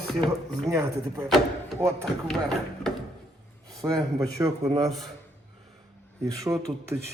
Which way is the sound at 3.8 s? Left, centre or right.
Centre.